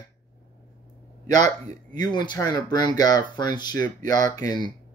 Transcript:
You and China Brim got a friendship. Y'all can